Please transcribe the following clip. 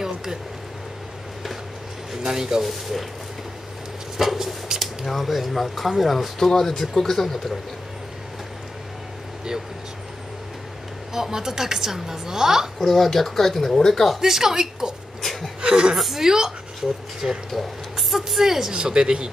置く。何かを置くと。やべえ、今カメラの外側でずっこけそうになったからね。でよくでしょ。あ、またタクちゃんだぞ。これは逆回転だから俺か。でしかも1個。強っ。ちょっとちょっと。クソ強えじゃん。初手で引い